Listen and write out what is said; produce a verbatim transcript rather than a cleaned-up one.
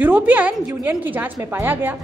European union की जांच में पाया गया।